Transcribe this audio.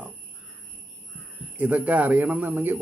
ഇതൊക്കെ അറിയണമെന്നുണ്ടെങ്കിൽ.